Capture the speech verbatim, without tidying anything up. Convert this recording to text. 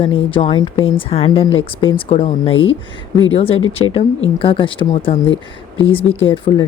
అని joint pains, hand and legs pains కూడా ఉన్నాయి. వీడియోస్ ఎడిట్ చేయటం ఇంకా కష్టమవుతుంది. Please be careful.